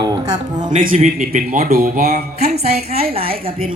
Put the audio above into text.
ครับผม ในชีวิตนี่เป็นหมอดูบ่ คันใส่คล้ายหลายก็เป็น